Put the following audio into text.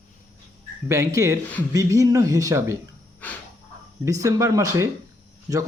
ব্যাংকের বিভিন্ন হিসাবে ডিসেম্বর মাসে যখন।